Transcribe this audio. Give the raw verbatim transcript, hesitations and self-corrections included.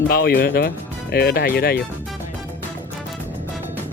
เบาอยู่นะแต่ว่าเออได้อยู่ได้อยู่